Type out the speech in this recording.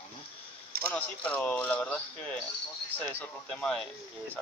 Bueno, sí, pero la verdad es que ese es otro tema que.